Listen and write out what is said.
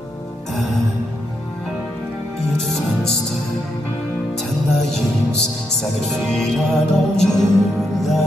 Där i ett fönster tända ljus, säkert firar de jul.